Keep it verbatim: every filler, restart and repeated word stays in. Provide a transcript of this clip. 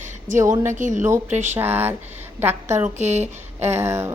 যে ওর নাকি low pressure, doctor ওকে।